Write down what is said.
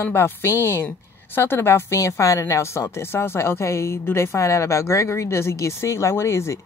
About Finn. Something about Finn finding out something. So I was like, okay, do they find out about Gregory? Does he get sick? Like, what is it?